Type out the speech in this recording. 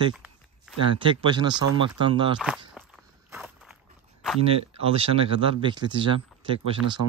Tek başına salmaktan da artık yine alışana kadar bekleteceğim. Tek başına salmak.